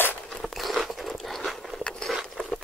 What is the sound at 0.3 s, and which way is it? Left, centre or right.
Biting, centre.